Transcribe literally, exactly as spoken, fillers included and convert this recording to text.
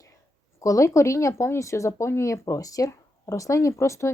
Коли коріння повністю заповнює простір, рослині просто.